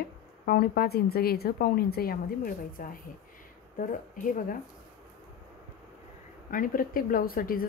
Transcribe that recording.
4.75 inch घ्यायचं, 0.75 inch यामध्ये मिळवायचं आहे. तर हे बघा, आणि प्रत्येक ब्लाऊजसाठी.